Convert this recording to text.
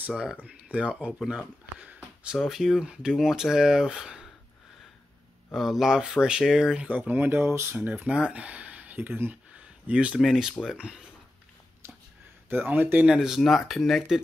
Side, they all open up. So if you do want to have a lot of fresh air, you can open the windows, and if not, you can use the mini split. The only thing that is not connected